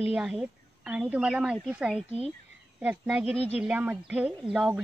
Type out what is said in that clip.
आहेत आणि तुम्हाला माहितीच आहे की रत्नागिरी जिल्ह्यामध्ये.